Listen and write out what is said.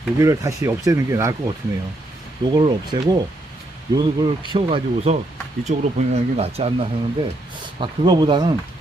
여기를 다시 없애는 게 나을 것 같으네요. 요거를 없애고 요걸 키워 가지고서 이쪽으로 보내는 게 낫지 않나 하는데, 아, 그거보다는.